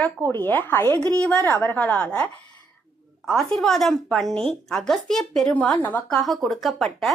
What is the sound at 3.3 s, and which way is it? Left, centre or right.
Speech, centre.